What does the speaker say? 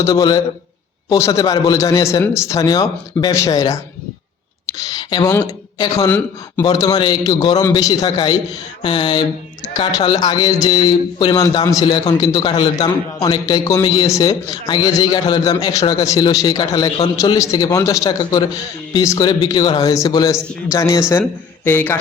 বলে পৌঁছাতে পারে বলে জানিয়েছেন স্থানীয় ব্যবসায়ীরা। এবং এখন বর্তমানে একটু গরম বেশি থাকায় কাঁঠাল আগে যে পরিমাণ দাম ছিল, এখন কিন্তু কাঁঠালের দাম অনেকটাই কমে গিয়েছে। আগে যেই কাঁঠালের দাম 100 টাকা ছিল, সেই কাঁঠাল এখন 40 থেকে 50 টাকা করে পিস করে বিক্রি করা হয়েছে বলে জানিয়েছেন এই।